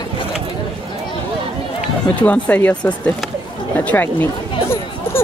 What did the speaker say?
What you want to say to your sister? A track meet.